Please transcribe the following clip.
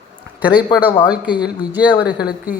திரைப்பட வாழ்க்கையில் விஜய் அவர்களுக்கு.